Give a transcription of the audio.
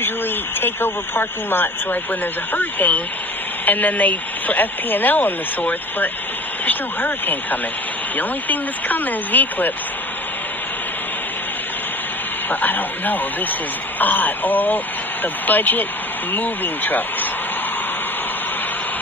Usually take over parking lots like when there's a hurricane, and then they, for FPNL and the sorts, but there's no hurricane coming. The only thing that's coming is the eclipse. But I don't know. This is odd. All the budget moving trucks.